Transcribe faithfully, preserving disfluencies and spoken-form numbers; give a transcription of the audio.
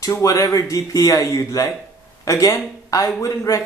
to whatever D P I you'd like. Again, I wouldn't recommend.